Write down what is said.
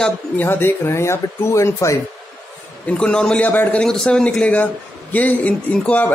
आप यहाँ देख रहे हैं, यहाँ पे 2 एंड 5, इनको नॉर्मली आप ऐड करेंगे तो 7 निकलेगा। ये इनको आप।